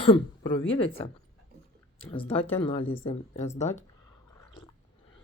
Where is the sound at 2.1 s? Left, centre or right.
Left.